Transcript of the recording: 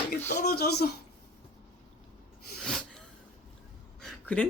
이게 떨어져서. 그래?